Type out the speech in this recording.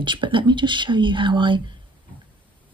But let me just show you how I